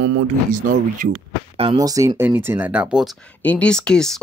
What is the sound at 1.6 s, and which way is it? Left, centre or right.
Speech, centre.